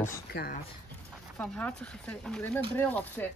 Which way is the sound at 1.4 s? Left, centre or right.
Centre.